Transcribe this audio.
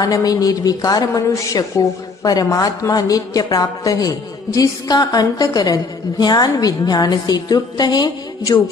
में निर्विकार मनुष्य को परमात्मा नित्य प्राप्त है। जिसका अंतःकरण ज्ञान विज्ञान से तृप्त है, जो।